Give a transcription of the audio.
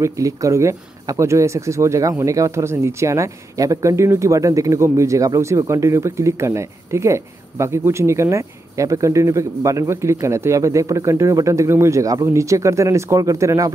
पे क्लिक करोगे आपका जो है सक्सेस हो जाएगा। होने के बाद थोड़ा सा नीचे आना है, यहाँ पे कंटिन्यू की बटन देखने को मिल जाएगा, आप लोग उसी पे कंटिन्यू पे क्लिक करना है, ठीक है। बाकी कुछ नहीं करना है, यहाँ पे कंटिन्यू पे बटन पर क्लिक करना है। तो यहाँ पे देख पा रहे कंटिन्यू बटन देखने को मिल जाएगा, आप लोग नीचे करते रहना, स्क्रॉल करते रहना। आप